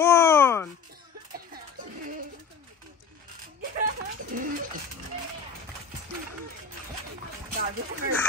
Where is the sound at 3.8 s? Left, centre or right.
Right.